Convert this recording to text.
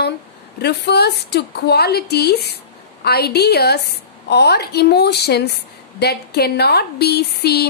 Refers to qualities, ideas or emotions that cannot be seen.